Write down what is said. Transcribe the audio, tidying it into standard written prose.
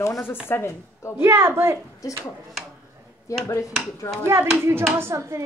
No one has a 7. Yeah, but Discord. Yeah, but if you could draw. Yeah, but if you draw something.